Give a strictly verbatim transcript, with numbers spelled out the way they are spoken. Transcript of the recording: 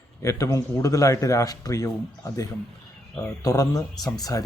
ഏറ്റവും കൂടുതലായിട്ട് രാഷ്ട്രീയവും അദ്ദേഹം തുറന്ന് സംസാരിക്കും.